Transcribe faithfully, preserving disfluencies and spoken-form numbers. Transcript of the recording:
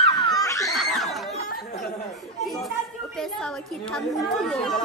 Gente, o pessoal aqui tá muito louco.